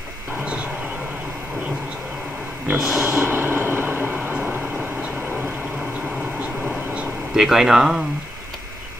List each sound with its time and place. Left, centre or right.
2.8 s speech: centre
3.1 s vehicle: right
7.3 s speech: centre